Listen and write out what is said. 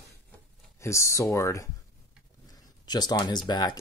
His sword just on his back.